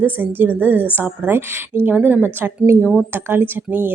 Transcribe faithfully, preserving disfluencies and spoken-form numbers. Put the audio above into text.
செஞ்சு வந்து சாப்பிட்றேன். நீங்கள் வந்து நம்ம சட்னியோ தக்காளி சட்னி.